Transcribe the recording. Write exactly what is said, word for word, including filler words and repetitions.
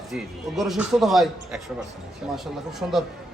জি জি। গরু সুস্থ তো ভাই? একশো পার্সেন্ট। মাশাআল্লাহ, খুব সুন্দর।